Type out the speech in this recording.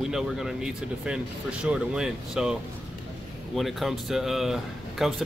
We know we're going to need to defend for sure to win. So when it comes to